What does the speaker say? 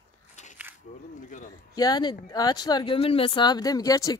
Gördün mü Nigar Hanım? Yani ağaçlar gömülmese abi, değil mi? Gerçekten.